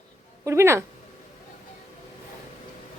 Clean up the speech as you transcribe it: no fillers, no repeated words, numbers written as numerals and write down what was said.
উঠবি না?